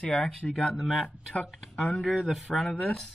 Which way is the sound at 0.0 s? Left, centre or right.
Centre.